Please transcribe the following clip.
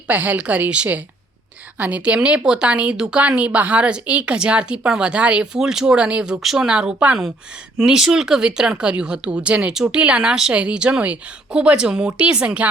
પહેલ કરી છે અને તેમણે પોતાની દુકાનની બહાર જ 1000થી પણ વધારે ફૂલ, છોડ અને વૃક્ષોના રોપાનું નિઃશુલ્ક વિતરણ કર્યું હતું, જેને ચોટીલાના શહેરીજનોએ ખૂબ જ મોટી સંખ્યામાં.